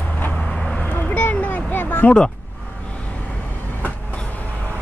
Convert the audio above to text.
അവിടെ ഉണ്ട് മറ്റേ. ഇങ്ങോട്ട് വാ.